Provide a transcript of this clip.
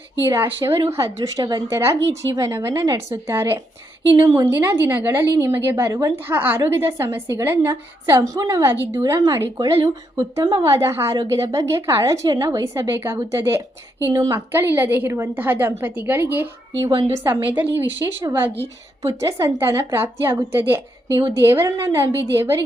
ಈ ರಾಶಿಯವರು ಅದೃಷ್ಟವಂತರಾಗಿ ಜೀವನವನ್ನು ನಡೆಸುತ್ತಾರೆ. ಇನ್ನು ಮುಂದಿನ ದಿನಗಳಲ್ಲಿ ನಿಮಗೆ ಬರುವಂತಹ ಆರೋಗ್ಯದ ಸಮಸ್ಯೆಗಳನ್ನು ಸಂಪೂರ್ಣವಾಗಿ ದೂರ ಮಾಡಿಕೊಳ್ಳಲು ಉತ್ತಮವಾದ ಆರೋಗ್ಯದ ಬಗ್ಗೆ ಕಾಳಜಿಯನ್ನು ವಹಿಸಬೇಕಾಗುತ್ತದೆ. ಇನ್ನು ಮಕ್ಕಳಿಲ್ಲದೆ ಇರುವಂತಹ ದಂಪತಿಗಳಿಗೆ ಈ ಒಂದು ಸಮಯದಲ್ಲಿ ವಿಶೇಷವಾಗಿ ಪುತ್ರ ಸಂತಾನ ಪ್ರಾಪ್ತಿಯಾಗುತ್ತದೆ. ನೀವು ದೇವರನ್ನು ನಂಬಿ ದೇವರಿಗೆ.